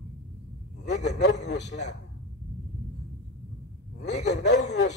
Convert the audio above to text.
Nigga know you a slapper. Nigga know you a